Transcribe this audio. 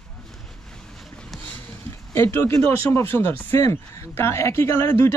এটাও কিন্তু অসম্ভব সুন্দর, সেম একই কালারে দুইটা।